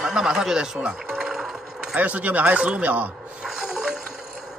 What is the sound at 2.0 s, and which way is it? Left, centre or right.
Speech, right.